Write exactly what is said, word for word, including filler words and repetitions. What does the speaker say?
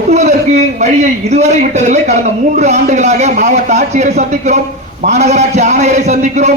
கொட்டுவதற்கு வழியை இதுவரை விட்டதில்லை. கடந்த மூன்று ஆண்டுகளாக மாவட்ட ஆட்சியரை சந்திக்கிறோம், மாநகராட்சி ஆணையரை சந்திக்கிறோம்.